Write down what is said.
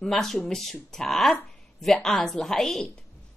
משהו משותף, ואז להעיד.